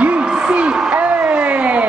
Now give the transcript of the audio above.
UCA.